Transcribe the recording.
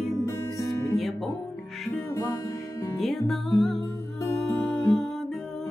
Мне большего не надо.